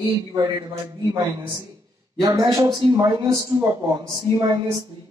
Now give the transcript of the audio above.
A divided by B minus A. F dash of c minus 2 upon c minus 3.